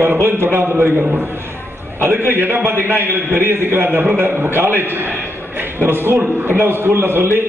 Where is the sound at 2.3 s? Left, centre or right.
Right.